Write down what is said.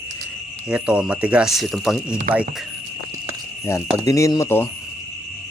Ito, matigas. Itong pang e-bike. Yan, pag diniin mo to,